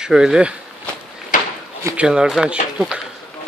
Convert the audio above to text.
Şöyle bu kenardan çıktık.